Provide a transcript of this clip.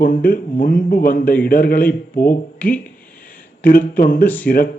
கொண்டு முன்பு வந்த இடர்களைப் போக்கி திருத்தொண்டு.